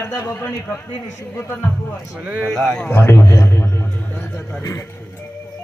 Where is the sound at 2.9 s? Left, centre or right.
Left.